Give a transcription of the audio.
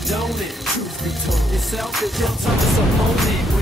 Don't it? Truth be told, yourself is your toughest opponent.